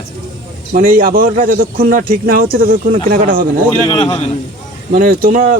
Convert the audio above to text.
মানে এই আবহাওয়াটা যতক্ষণ না ঠিক না হচ্ছে ততক্ষণ কেনাকাটা হবে না। কেনাকাটা হবে না। মানে তোমরা।